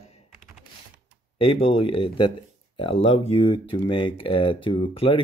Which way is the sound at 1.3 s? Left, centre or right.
Left.